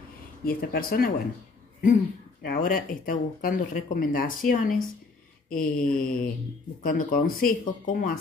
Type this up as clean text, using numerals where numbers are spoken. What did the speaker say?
Y esta persona, bueno, ahora está buscando recomendaciones, buscando consejos, cómo